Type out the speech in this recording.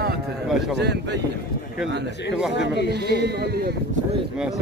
ما شاء الله. زين بين. كل واحدة. ما.